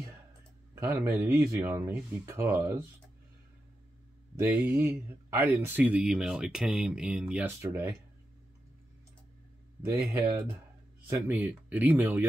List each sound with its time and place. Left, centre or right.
0.7 s speech: centre
4.4 s speech: centre
9.8 s speech: centre
11.1 s speech: centre